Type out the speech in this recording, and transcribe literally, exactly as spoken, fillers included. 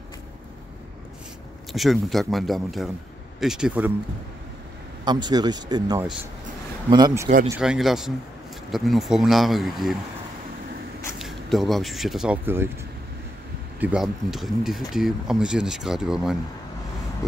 Schönen guten Tag, meine Damen und Herren. Ich stehe vor dem Amtsgericht in Neuss. Man hat mich gerade nicht reingelassen und hat mir nur Formulare gegeben. Darüber habe ich mich etwas aufgeregt. Die Beamten drin, die, die amüsieren sich gerade über meinen,